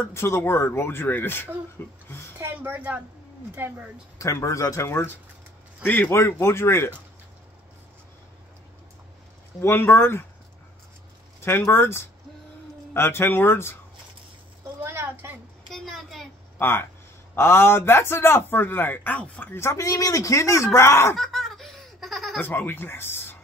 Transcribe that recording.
To the word, what would you rate it? 10 birds out of 10 birds. 10 birds out of 10 words? B, what would you rate it? 1 bird? 10 birds? Out of 10 words? 1 out of 10. 10 out of 10. Alright. That's enough for tonight. Ow, fuck. Stop hitting me in the kidneys, brah! That's my weakness.